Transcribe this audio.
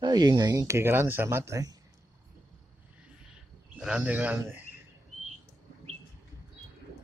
Está bien ahí, qué grande esa mata, ¿eh? Grande, grande.